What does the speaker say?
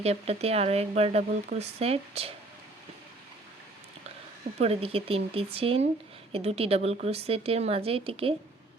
গ্যাপটাতে আরও একবার double crochet, উপরের দিকে তিনটি চেন, এই দুটি ডাবল ক্রোশেটের মাঝে এটিকে।